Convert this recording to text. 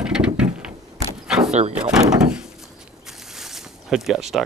There we go. Hood got stuck.